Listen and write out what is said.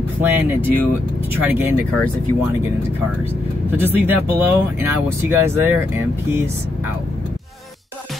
Plan to do to try to get into cars if you want to get into cars. So just leave that below, and I will see you guys later, and peace out.